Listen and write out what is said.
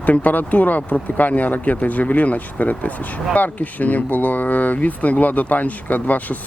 Температура пропікання ракети Джавеліна 4000. В Харківщині було, відстань була до танчика 2600.